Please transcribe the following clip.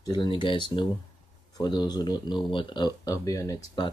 Just letting you guys know, for those who don't know what a bayonet